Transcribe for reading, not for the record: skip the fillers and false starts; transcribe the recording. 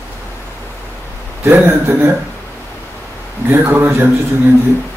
དེ་ནས་རྒན་ཁོ་རང་ཞབས་ཕྱི་ཞུ་མཁན་གྱི།